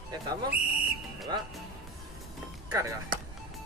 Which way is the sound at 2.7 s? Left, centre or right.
Centre.